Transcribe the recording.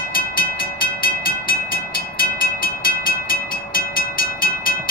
(no speech)